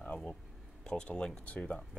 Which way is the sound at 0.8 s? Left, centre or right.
Centre.